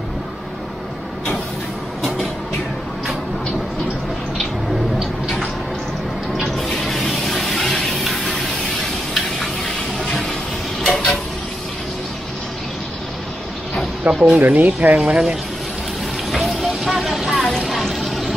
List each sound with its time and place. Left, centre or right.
6.5 s music: centre
8.8 s a sound: centre
10.8 s vehicle: centre
14.1 s speech: centre
14.4 s speech: right
15.0 s speech: centre
16.3 s a sound: centre